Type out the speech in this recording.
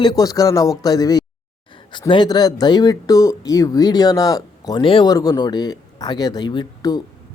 ನಾವು ಹೋಗ್ತಾ ಇದ್ದೀವಿ. ಸ್ನೇಹಿತರೆ, ದಯವಿಟ್ಟು ಈ ವಿಡಿಯೋನ ಕೊನೆಯವರೆಗೂ ನೋಡಿ. ಹಾಗೆ ದಯವಿಟ್ಟು.